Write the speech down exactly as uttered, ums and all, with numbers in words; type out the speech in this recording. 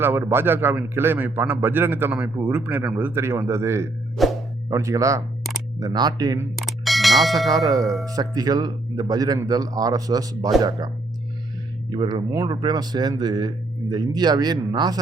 அவர் பாஜகவின் கிளை அமைப்பான பஜ்ரங் தள் அமைப்பு உறுப்பினர் என்பது தெரிய வந்தது. கவனிச்சிங்களா? இந்த நாட்டின் நாசகார சக்திகள் இந்த பஜ்ரங் தள், ஆர்எஸ்எஸ், பாஜக, இவர்கள் மூன்று பேரும் சேர்ந்து இந்த இந்தியாவையே நாச.